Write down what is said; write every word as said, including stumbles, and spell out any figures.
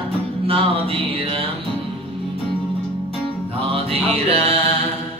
Nodiram, Nodira.